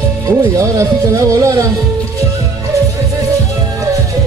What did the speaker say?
Uy, ahora sí que va a volar.